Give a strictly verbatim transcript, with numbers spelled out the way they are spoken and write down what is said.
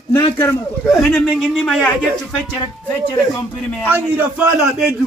Na karama ko minen min innima ya ƴettu feccere feccere comprimé. An ida faala ɓeydu.